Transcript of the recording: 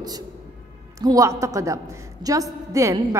هو أعتقد. Just then.